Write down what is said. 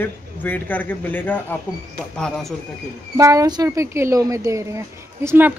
Wait करके मिलेगा आपको 1200 रुपये किलो। 1200 रुपये किलो में दे रहे हैं। इसमें आपके।